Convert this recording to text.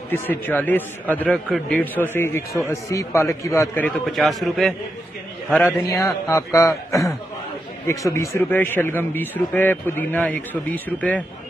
30 से 40, अदरक 150 से 180, पालक की बात करें तो 50 रुपये, हरा धनिया आपका 120 रुपये, शलगम 20 रुपये, पुदीना 120 रुपये।